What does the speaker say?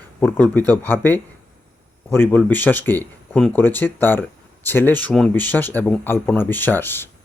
পরিকল্পিতভাবে হরিবল বিশ্বাসকে খুন করেছে তার ছেলে সুমন বিশ্বাস এবং আলপনা বিশ্বাস।